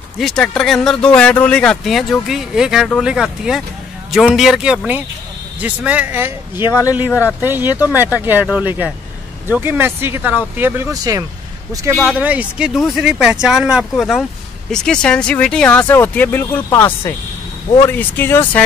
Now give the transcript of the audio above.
इस ट्रैक्टर के अंदर दो हाइड्रोलिक आती हैं, जो कि एक हाइड्रोलिक आती है जॉन डियर की अपनी, जिसमें ये वाले लीवर आते हैं, ये तो मेटा की हाइड्रोलिक है जो कि मैसी की तरह होती है, बिल्कुल सेम। उसके बाद में इसकी दूसरी पहचान मैं आपको बताऊं, इसकी सेंसिटिविटी यहाँ से होती है बिल्कुल पास से, और इसकी जो